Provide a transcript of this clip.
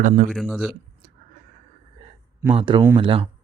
കടന്നു വരുന്നത്. മാത്രവുമല്ല,